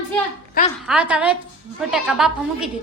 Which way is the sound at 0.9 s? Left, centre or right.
Centre.